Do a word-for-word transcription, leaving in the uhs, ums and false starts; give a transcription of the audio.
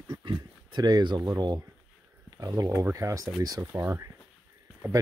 Today is a little, a little overcast, at least so far. I bet.